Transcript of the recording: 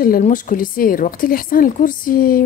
المشكل يصير وقت اللي حصان الكرسي.